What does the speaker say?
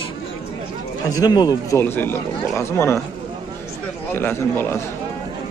Qanchadan bo'ldi buzoqli sigirlar bolasi mana. Ikkalasini bolasi.